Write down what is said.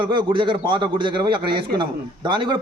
గుడి దగ్గర, పాత గుడి దగ్గర పోయి అక్కడ చేసుకున్నాము. దాన్ని కూడా.